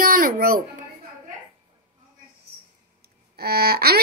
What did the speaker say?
On a rope. I'm